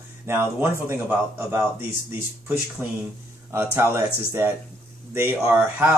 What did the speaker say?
Now, the wonderful thing about these PushClean towelettes is that they are